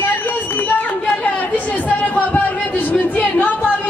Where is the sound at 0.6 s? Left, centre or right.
Left.